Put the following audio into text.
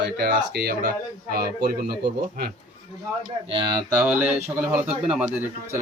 এটা আজকেই আমরা পরিপূর্ণ করব। হ্যাঁ, তাহলে সকালে ভালো থাকবেন। আমাদের ইউটিউব চ্যানেল।